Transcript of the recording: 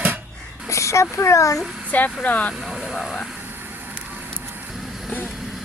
Saffron. Saffron, ওরে বাবা।